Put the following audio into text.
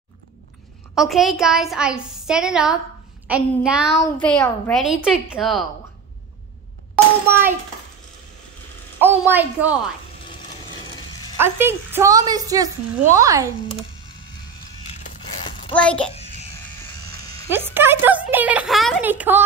Okay, guys, I set it up, and now they are ready to go. Oh my God. I think Thomas just won. Like, this guy doesn't even have any cars.